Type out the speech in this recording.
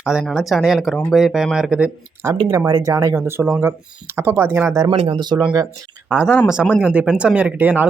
அதை நினச்சாலே எனக்கு ரொம்பவே பயமாக இருக்குது அப்படிங்கிற மாதிரி ஜானகி வந்து சொல்லுவாங்க. அப்போ பார்த்தீங்கன்னா தர்மலிங்கம் வந்து சொல்லுவாங்க, அதான் நம்ம சம்மந்தி வந்து பெண் சாமியார்கிட்டயே 4